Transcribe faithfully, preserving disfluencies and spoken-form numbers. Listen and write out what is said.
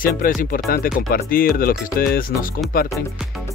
Siempre es importante compartir de lo que ustedes nos comparten.